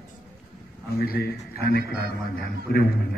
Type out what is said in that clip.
हामीले खानेकुराहरूमा ध्यान पुर्याउँ भन्ने।